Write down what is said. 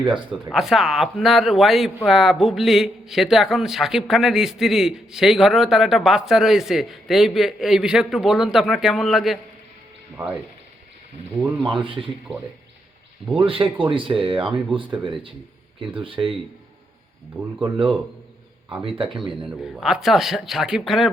ব্যস্ত থাকি। আচ্ছা, আপনার ওয়াইফ বুবলি, সে তো এখন শাকিব খানের স্ত্রী, সেই ঘরেও তার একটা বাচ্চা রয়েছে। তো এই বিষয়ে একটু বলুন তো, আপনার কেমন লাগে? ভাই, ভুল মানুষই করে, ভুল সে করেছে আমি বুঝতে পেরেছি, কিন্তু সেই ভুল করলেও আমি তাকে মেনে নেবো ভাই। আচ্ছা, শাকিব খানের।